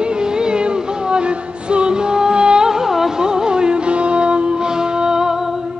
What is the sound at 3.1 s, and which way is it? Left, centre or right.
Music, right.